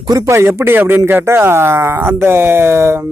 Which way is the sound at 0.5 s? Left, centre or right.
Right.